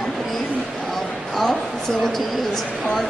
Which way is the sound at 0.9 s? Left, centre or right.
Centre.